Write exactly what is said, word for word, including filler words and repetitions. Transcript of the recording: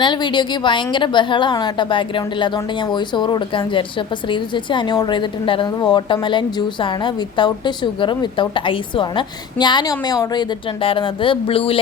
എന്നാൽ വീഡിയോയ്ക്ക് ഭയങ്കര ബഹളമാണ് കേട്ടോ ബാക്ക്ഗ്രൗണ്ടിൽ, അതുകൊണ്ട് ഞാൻ വോയിസ് ഓവർ കൊടുക്കാമെന്ന് വിചാരിച്ചു. അപ്പോൾ ശ്രീതു ചേച്ചി അനു ഓർഡർ ചെയ്തിട്ടുണ്ടായിരുന്നത് വാട്ടർമെലൻ ജ്യൂസാണ്, വിത്തൗട്ട് ഷുഗറും വിത്തൗട്ട് ഐസും ആണ്. ഞാനും അമ്മയും ഓർഡർ ചെയ്തിട്ടുണ്ടായിരുന്നത് ബ്ലൂ.